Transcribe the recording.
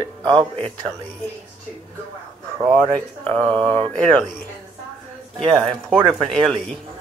Of Italy. Product of Italy. Yeah, imported from Italy.